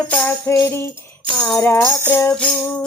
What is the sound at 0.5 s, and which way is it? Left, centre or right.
Music, left.